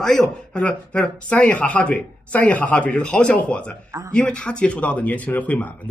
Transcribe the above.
哎呦，他说三爷哈哈嘴，三爷哈哈嘴，就是好小伙子。因为他接触到的年轻人会满文。